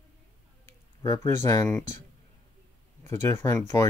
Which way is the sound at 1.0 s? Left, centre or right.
Centre.